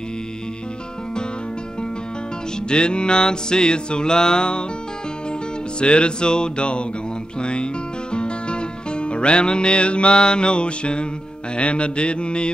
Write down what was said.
She did not say it so loud, but said it so doggone plain. A rambling is my notion, and I didn't even.